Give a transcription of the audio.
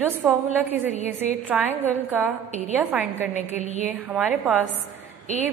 उस फॉर्मूला के ज़रिए से ट्रायंगल का एरिया फाइंड करने के लिए हमारे पास ए।